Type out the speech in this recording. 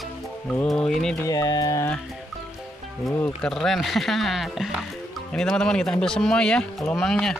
Oh, ini dia. Keren. Ini teman-teman, kita ambil semua ya kelomangnya.